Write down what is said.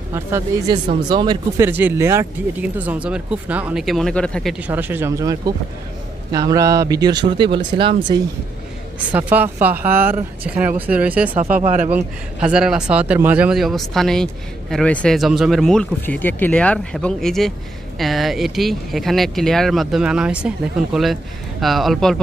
অর্থাৎ এই যে জমজমের কূপের যে লেয়ারটি, এটি কিন্তু জমজমের কূপ না, অনেকে মনে করে থাকে এটি সরাসরি জমজমের কূপ। আমরা ভিডিওর শুরুতেই বলেছিলাম যে সাফা পাহাড় যেখানে অবস্থিত রয়েছে, সাফা পাহাড় এবং হাজার আল আসওয়াদের মাঝামাঝি অবস্থানেই রয়েছে জমজমের মূল কূপটি। এটি একটি লেয়ার এবং এই যে এটি এখানে একটি লেয়ারের মাধ্যমে আনা হয়েছে। দেখুন কোলে অল্প অল্প।